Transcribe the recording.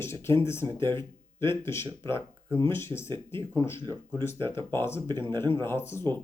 Kendisini devre dışı bırakılmış hissettiği konuşuluyor. Kulislerde bazı birimlerin rahatsız olduğu.